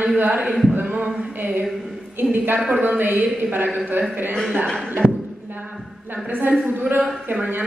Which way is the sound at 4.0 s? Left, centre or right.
Right.